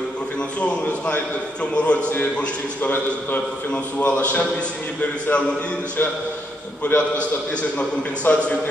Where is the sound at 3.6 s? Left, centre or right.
Left.